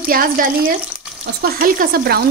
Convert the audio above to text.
प्याज डाली है और उसको हल्का सा ब्राउन।